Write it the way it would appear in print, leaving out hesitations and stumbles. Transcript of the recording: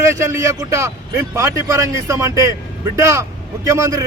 రిజర్వేషన్లు ఇవ్వకుండా మేము పార్టీ పరంగా ఇస్తామంటే బిడ్డ ముఖ్యమంత్రి.